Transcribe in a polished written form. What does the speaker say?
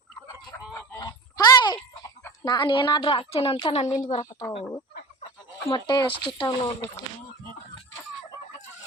Hi, ನಾನು ಏನಾದರೂ ಆಗ್ತೀನಂತ ನನ್ನಿಂದ ಬರಕತ್ತಾವು. ಮೊಟ್ಟೆ ಎಷ್ಟಿಟ್ಟಾವ ನೋಡ್ಬೇಕು.